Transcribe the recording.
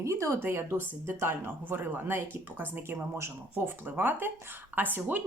Відео, де я досить детально говорила, на які показники ми можемо повпливати. А сьогодні